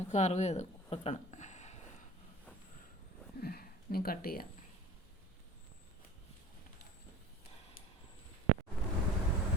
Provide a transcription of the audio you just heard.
Curve ചെയ്ത് കൊടുക്കണം. ഇനി കട്ട് ചെയ്യാം.